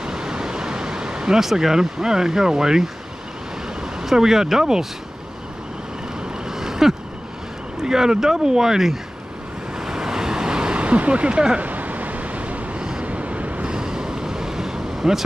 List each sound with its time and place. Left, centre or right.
0.0 s a sound: centre
3.6 s speech: centre
6.4 s vehicle: centre
7.8 s speech: centre
9.8 s waves: centre
11.6 s vehicle: right
13.7 s vehicle: centre